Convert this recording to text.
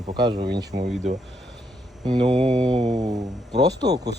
Покажу в іншому відео. Ну, просто.